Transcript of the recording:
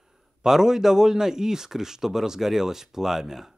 Порой довольно искры, чтобы разгорелось пламя.